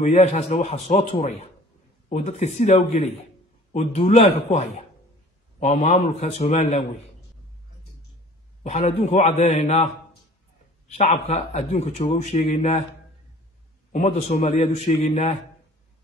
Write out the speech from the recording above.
Hoobiyaashaasna waxaa soo tuuraya oo dadka sidaa u gelaya oo duulaanka ku haya waa maamulka Somaliland wey. Waxaan adduunka u caddaynaynaa, shacabka adduunka jooga u sheegaynaa, ummadda Soomaaliyeed u sheegaynaa.